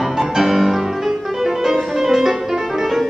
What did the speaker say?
(no speech)